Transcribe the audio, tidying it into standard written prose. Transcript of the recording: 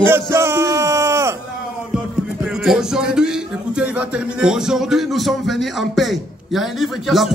Aujourd'hui, écoutez, il va terminer. Aujourd'hui, nous sommes venus en paix. Il y a un livre qui a.